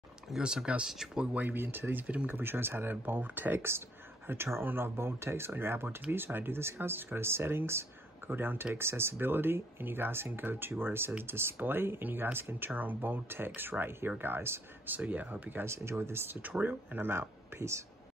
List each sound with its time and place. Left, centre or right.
0.3 s speech: centre
1.3 s speech: right
15.0 s speech: right
15.6 s speech: right
16.3 s speech: right